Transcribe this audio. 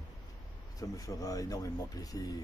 Ça me fera énormément plaisir.